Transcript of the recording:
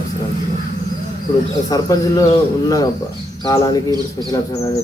Officer అంటున్నారు. ఇప్పుడు సర్పంచ్లో ఉన్న కాలానికి ఇప్పుడు స్పెషల్ ఆఫీసర్.